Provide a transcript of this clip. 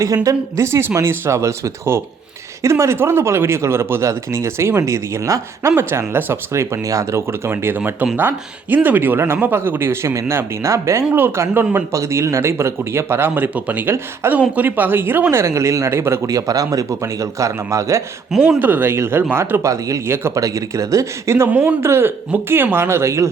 Manikandan, this is Mani's Travels with Hope. இது மாதிரி தொடர்ந்து பல வீடியோக்கள் வரப்போகுது. அதுக்கு நீங்கள் செய்ய வேண்டியது எல்லாம் நம்ம சேனலை சப்ஸ்கிரைப் பண்ணி ஆதரவு கொடுக்க வேண்டியது மட்டும்தான். இந்த வீடியோவில் நம்ம பார்க்கக்கூடிய விஷயம் என்ன அப்படின்னா, பெங்களூர் கண்டோன்மெண்ட் பகுதியில் நடைபெறக்கூடிய பராமரிப்பு பணிகள், அதுவும் குறிப்பாக இரவு நேரங்களில் நடைபெறக்கூடிய பராமரிப்பு பணிகள் காரணமாக 3 ரயில்கள் மாற்றுப்பாதையில் இயக்கப்பட இருக்கிறது. இந்த 3 முக்கியமான ரயில்